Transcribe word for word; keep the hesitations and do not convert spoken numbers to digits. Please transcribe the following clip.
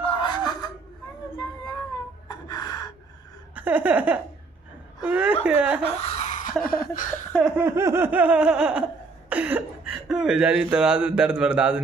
बेचारी तरह से दर्द बर्दाश्त।